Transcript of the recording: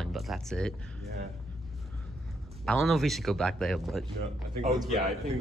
But that's it. Yeah. I don't know if we should go back there, but... No, I think that's where Oh yeah, I think.